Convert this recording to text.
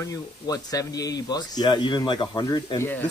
You what, 70, 80 bucks? Yeah, even like 100. And